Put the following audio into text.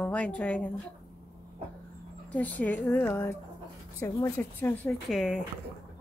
White Dragon. 这是这么这是这。